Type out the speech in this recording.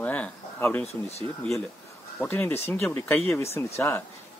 அப்படின்னு சொன்னிச்சு முயல். உடனே இந்த சிங்கம் அப்படி கையை வீசுனுச்சா.